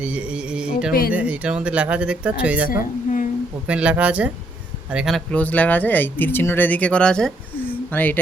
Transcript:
এইটার মধ্যে লেখা আছে, দেখতে পাচ্ছ? এই দেখো, ওপেন লেখা আছে, আর এখানে ক্লোজ লেখা আছে। এই তীর চিহ্নটা এদিকে করা আছে, মানে এটা।